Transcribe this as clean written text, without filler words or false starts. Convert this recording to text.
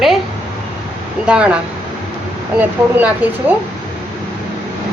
ધાણા અને થોડું નાખીશું.